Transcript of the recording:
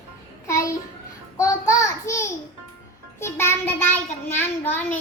ใส่โกโก้ที่แบมละลายกับน้ำร้อนใน